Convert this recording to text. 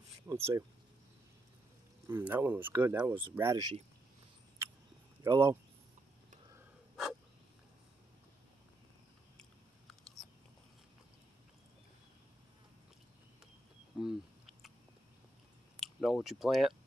Let's see. That one was good. That was radishy. Yellow. Know what you plant,